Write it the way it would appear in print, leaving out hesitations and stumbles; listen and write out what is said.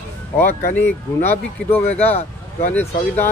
और कनी गुना भी किदो वेगा तो अने संविधान।